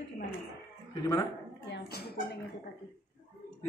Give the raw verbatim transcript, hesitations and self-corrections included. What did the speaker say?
Gimana? Di mana? Yang buku kuning itu tadi.